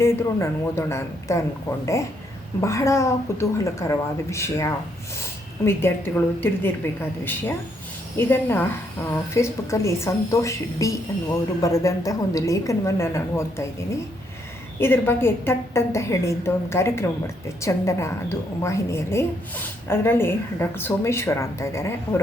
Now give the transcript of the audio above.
ಇದ್ದರೂ ನಾನು ಓದೋಣ ಅಂತ ಅಂದ್ಕೊಂಡೆ. ಬಹಳ ಕುತೂಹಲಕರವಾದ ವಿಷಯ, ವಿದ್ಯಾರ್ಥಿಗಳು ತಿಳಿದಿರಬೇಕಾದ ವಿಷಯ. ಇದನ್ನು ಫೇಸ್ಬುಕ್ಕಲ್ಲಿ ಸಂತೋಷ್ ಡಿ ಅನ್ನುವರು ಬರೆದಂತಹ ಒಂದು ಲೇಖನವನ್ನು ನಾನು ಓದ್ತಾ ಇದ್ದೀನಿ. ಇದ್ರ ಬಗ್ಗೆ ಥಟ್ ಅಂತ ಹೇಳಿ ಅಂತ ಒಂದು ಕಾರ್ಯಕ್ರಮ ಬರುತ್ತೆ ಚಂದನ ಅದು ವಾಹಿನಿಯಲ್ಲಿ. ಅದರಲ್ಲಿ ಡಾಕ್ಟರ್ ಸೋಮೇಶ್ವರ ಅಂತ ಇದ್ದಾರೆ ಅವರು.